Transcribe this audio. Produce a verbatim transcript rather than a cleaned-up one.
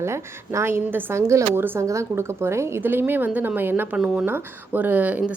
நான் இந்த சங்கில் ஒரு சங்கு தான் கொடுக்க போகிறேன். இதுலேயுமே வந்து நம்ம என்ன பண்ணுவோன்னா, ஒரு இந்த.